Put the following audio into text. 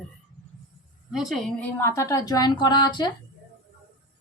বুঝেছে? এই মাথাটা জয়েন করা আছে।